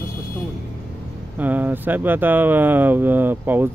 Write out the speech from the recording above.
साहेब, आता पाऊस.